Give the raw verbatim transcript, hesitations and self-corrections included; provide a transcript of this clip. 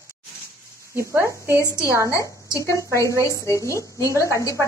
இப்போ டேஸ்டியான chicken fried rice ready. நீங்களும் கண்டிப்பாக.